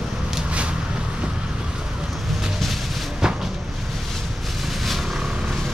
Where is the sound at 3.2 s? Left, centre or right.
Centre.